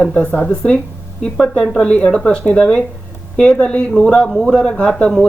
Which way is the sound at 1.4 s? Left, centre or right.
Centre.